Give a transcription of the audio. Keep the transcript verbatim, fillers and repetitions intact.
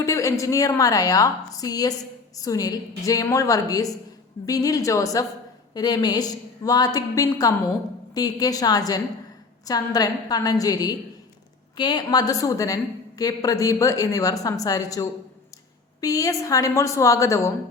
എഞ്ചിനീയർമാരായ C S Sunil, Jayamol Varghese, Binil Joseph, Ramesh, വാത്തിക് bin Kammu, T K Shajan, Chandran Kannancheri, K Madhusoodanan, K Pradeep എന്നിവർ സംസാരിച്ചു. P S Honeymol സ്വാഗതവും.